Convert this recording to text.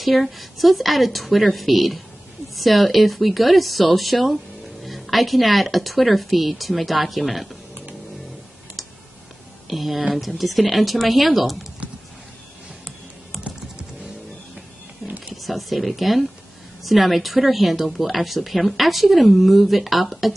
Here. So let's add a Twitter feed. So if we go to social, I can add a Twitter feed to my document. And I'm just going to enter my handle. Okay, so I'll save it again. So now my Twitter handle will actually appear. I'm actually going to move it up a